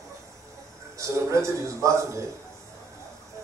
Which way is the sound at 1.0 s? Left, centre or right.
Right.